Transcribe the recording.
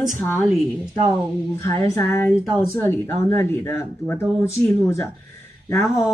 厂里到五台山，到这里到那里的，我都记录着，然后。